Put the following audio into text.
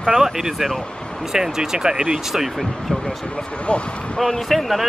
からは L0、2011年から L1 というふうに表現をしておりますけども、この2007